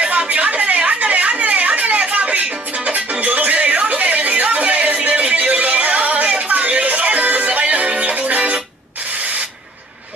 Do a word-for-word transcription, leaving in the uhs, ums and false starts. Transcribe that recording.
Papi, ándale, ándale, ándale, ándale, papi. Yo no sé lo que tienen las mujeres de mi tierra, que los hombres no se bailan sin ninguna.